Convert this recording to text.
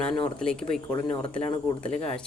നോർത്തിലേക്ക് പോയിക്കോളും, നോർത്തിലാണ് കൂടുതൽ കാഴ്ച.